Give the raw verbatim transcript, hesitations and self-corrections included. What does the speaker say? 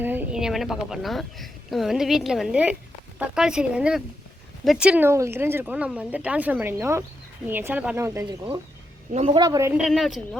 இனி நம்ம என்ன பார்க்க போறோம்னா, நம்ம வந்து வீட்டில் வந்து தக்காளி செடி வந்து வச்சுருந்தோம். உங்களுக்கு தெரிஞ்சிருக்கும். நம்ம வந்து ட்ரான்ஸ்ஃபர் பண்ணியிருந்தோம். நீங்கள் சேனல் பார்த்தா உங்களுக்கு தெரிஞ்சிருக்கும். நம்ம கூட அப்புறம் ரெண்டு ரெண்டாக வச்சுருந்தோம்.